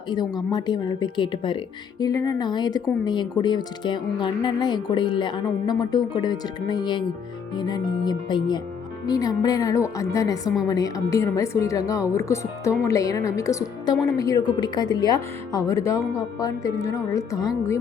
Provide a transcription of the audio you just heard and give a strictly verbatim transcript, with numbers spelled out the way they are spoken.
இதை உங்கள் அம்மாட்டே வேணாலும் போய் கேட்டுப்பாரு. இல்லைன்னா நான் எதுக்கு உன்னை என் கூடயே வச்சுருக்கேன்? உங்கள் அண்ணன்லாம் என் கூட இல்லை, ஆனால் உன்னை மட்டும் உன் கூட வச்சுருக்கேன்னா ஏன்? ஏன்னா நீ என் பையன், நீ நம்பலைனாலும் அதுதான் நெசமாவனே அப்படிங்கிற மாதிரி சொல்லிடுறாங்க. அவருக்கும் சுத்தமாக இல்லை. ஏன்னா நம்பிக்கை சுத்தமாக நம்ம ஹீரோக்கு பிடிக்காது இல்லையா? அவர் தான் அவங்க அப்பான்னு தெரிஞ்சோன்னா அவரால் தாங்கவே.